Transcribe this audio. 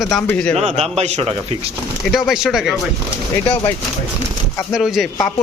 দাম বেশি যাবে। না না, দাম 2200 টাকা ফিক্সড। এটাও 2200 টাকা। এটাও 22। আপনার ওই যে পাপড়।